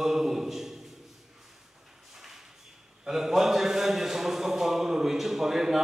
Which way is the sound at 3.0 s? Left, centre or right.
Centre.